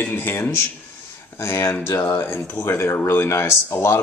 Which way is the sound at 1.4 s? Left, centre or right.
Left.